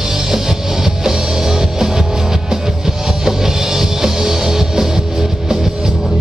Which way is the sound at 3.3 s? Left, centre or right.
Centre.